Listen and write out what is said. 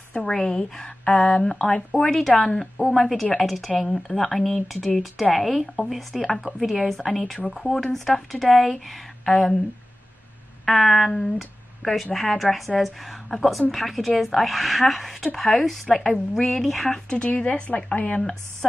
3. I've already done all my video editing that I need to do today. Obviously, I've got videos that I need to record and stuff today, and go to the hairdressers. I've got some packages that I have to post. Like, I really have to do this. Like, I am so